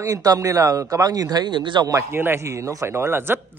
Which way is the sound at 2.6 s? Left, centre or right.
Right.